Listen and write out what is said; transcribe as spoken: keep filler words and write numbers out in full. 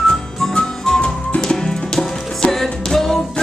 Said go.